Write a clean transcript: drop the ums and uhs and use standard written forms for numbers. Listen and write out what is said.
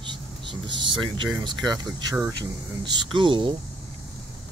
So this is St. James Catholic Church and School.